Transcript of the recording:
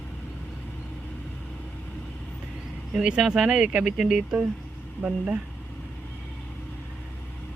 Yung isang sana, ikabit yun dito. Banda.